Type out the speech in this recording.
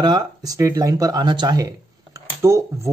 Straight line पर आना चाहे तो वो।